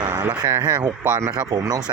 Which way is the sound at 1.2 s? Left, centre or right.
Right.